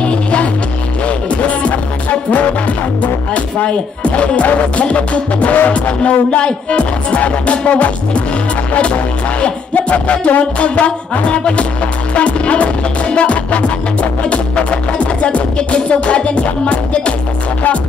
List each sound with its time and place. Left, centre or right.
0.0 s music: left
3.0 s speech: left
5.7 s music: left